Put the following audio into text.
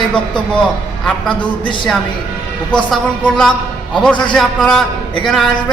এই বক্তব্য আপনাদের উদ্দেশ্যে আমি উপস্থাপন করলাম। অবশেষে আপনারা এখানে আসবেন।